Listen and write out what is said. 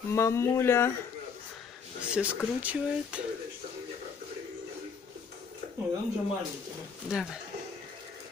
Мамуля все скручивает. Ой, он же маленький. Давай.